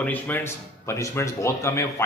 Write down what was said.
Punishments बहुत कम है।